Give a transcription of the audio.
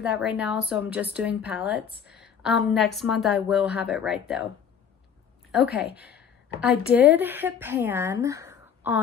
That right now, so I'm just doing palettes. Next month I will have it right though. Okay, I did hit pan on.